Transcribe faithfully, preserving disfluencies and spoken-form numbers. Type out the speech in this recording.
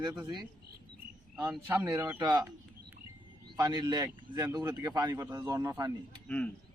যেতেছি, এখন সামনে এরকম একটা পানির লেক, যেন উপরে থেকে পানি পড়তেছে, ঝর্ণার পানি। হুম।